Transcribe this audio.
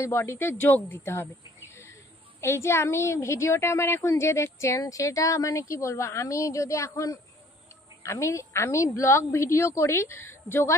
বডিতে যোগ দিতে হবে। এই যে আমি ভিডিওটা আমার এখন যে দেখছেন সেটা মানে কি বলবো, আমি যদি এখন আমি ব্লগ ভিডিও করি, যোগা।